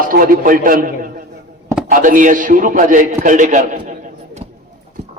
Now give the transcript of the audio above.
राष्ट्रवादी फलटण आदरणीय शिवरूपराजे खर्डेकर.